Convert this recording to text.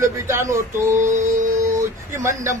lopitaanoo to, i maŋ na